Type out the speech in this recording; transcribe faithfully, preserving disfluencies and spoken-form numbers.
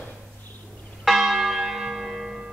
(no speech)